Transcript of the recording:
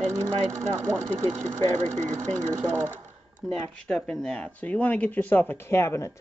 And you might not want to get your fabric or your fingers all natched up in that. So you want to get yourself a cabinet.